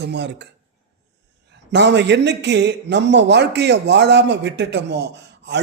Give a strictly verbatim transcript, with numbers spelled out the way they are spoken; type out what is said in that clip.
இருக்கு. நாம் என்னைக்கு நம்ம வாழ்க்கையை வாழாமல் விட்டுட்டோமோ.